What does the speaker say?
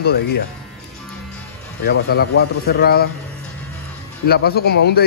De guía. Voy a pasar la 4 cerrada y la paso como a un